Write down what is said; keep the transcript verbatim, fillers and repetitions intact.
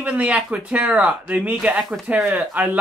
Even the Aquaterra, the Omega Aquaterra, I